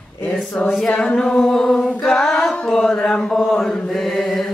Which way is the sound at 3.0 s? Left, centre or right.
Centre.